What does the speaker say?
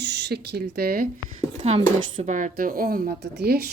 Şu şekilde tam bir su bardağı olmadı diye.